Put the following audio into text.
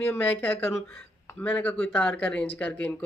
मैं क्या करूं? मैंने कहा कोई तार का अरेंज करके इनको।